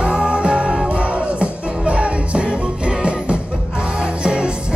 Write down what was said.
I was the vegetable king, but I just.